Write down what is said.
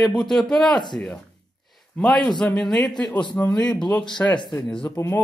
Бути операція. Маю замінити основний блок шестерні з допомогою.